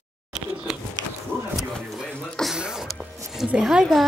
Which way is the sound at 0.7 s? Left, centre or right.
Centre.